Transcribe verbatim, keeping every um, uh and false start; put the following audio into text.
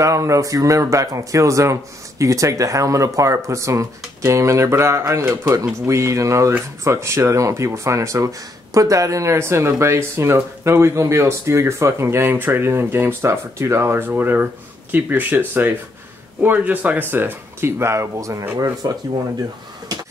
I don't know if you remember back on Killzone, you could take the helmet apart, put some game in there, but I, I ended up putting weed and other fucking shit I didn't want people to find there. So put that in there, it's in the base, you know, nobody's gonna be able to steal your fucking game, trade it in GameStop for two dollars or whatever. Keep your shit safe. Or just like I said, keep valuables in there, whatever the fuck you wanna do.